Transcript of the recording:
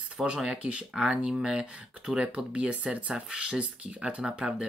Stworzą jakieś anime, które podbije serca wszystkich, ale to naprawdę.